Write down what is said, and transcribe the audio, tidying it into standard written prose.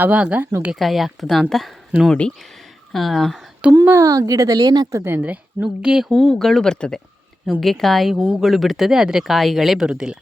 ಆವಾಗ ನುಗ್ಗೆಕಾಯಿ ಆಗ್ತದಾ ಅಂತ ನೋಡಿ. ತುಂಬ ಗಿಡದಲ್ಲಿ ಏನಾಗ್ತದೆ ಅಂದರೆ ನುಗ್ಗೆ ಹೂವುಗಳು ಬರ್ತದೆ, ನುಗ್ಗೆಕಾಯಿ ಹೂವುಗಳು ಬಿಡ್ತದೆ, ಆದರೆ ಕಾಯಿಗಳೇ ಬರುವುದಿಲ್ಲ.